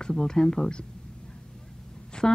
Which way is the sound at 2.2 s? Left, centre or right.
Left.